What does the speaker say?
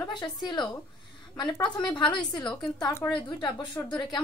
ভালোবাসা ছিল, মানে প্রথমে ভালোই ছিল, কিন্তু তারপরে 2টা বছর ধরে কেমন।